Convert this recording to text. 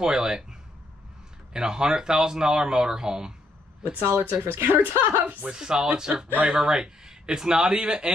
Toilet in a $100,000 motorhome. With solid surface countertops. With solid surface. Right. It's not even,